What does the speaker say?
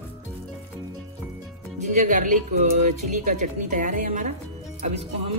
Ginger garlic chilli का चटनी तैयार है हमारा। अब इसको हम